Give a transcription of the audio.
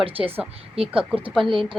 చేసాం. ఈ కకృతి పనులు ఏంటి?